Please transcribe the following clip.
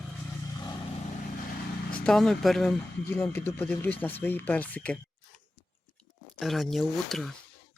Встану і первим ділом піду подивлюсь на свої персики. Раннє утро.